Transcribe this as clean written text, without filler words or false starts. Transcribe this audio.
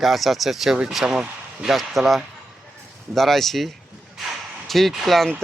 গাছ আছে, সবুজ শ্যামল গাছতলা দাঁড়াইছি। ঠিক ক্লান্ত।